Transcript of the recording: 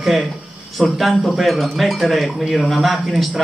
Perché soltanto per mettere, come dire, una macchina in strada.